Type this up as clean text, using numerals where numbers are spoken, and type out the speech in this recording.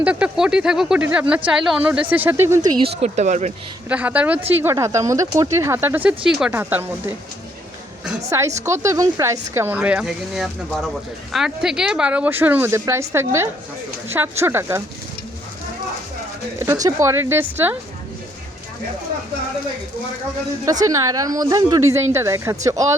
কিন্তু একটা কোটি থাকবে, কোটিটা আপনার চাইলে অন্য ড্রেসের সাথে কিন্তু ইউজ করতে পারবেন। এটা হাতার মধ্যে থ্রি কট হাতার মধ্যে, কোটির হাতাটা হচ্ছে থ্রি কট হাতার মধ্যে। সাইজ কত এবং প্রাইস কেমন ভাইয়া? থেকে নিয়ে আপনি 12 বছর। 8 থেকে 12 বছরের মধ্যে। প্রাইস থাকবে 700 টাকা। এটা হচ্ছে পরের ড্রেসটা, এটা হচ্ছে নায়রার মধ্যে। আমি একটু ডিজাইনটা দেখাচ্ছি। অল।